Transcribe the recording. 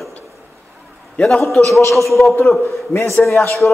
Yana xuddi o'sha boshqa suvni olib turib, men seni yaxshi ko'raman.